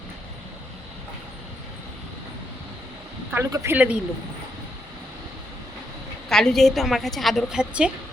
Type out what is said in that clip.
কালুকে ফেলে দিল। কালু যেহেতু আমার কাছে আদর খাচ্ছে।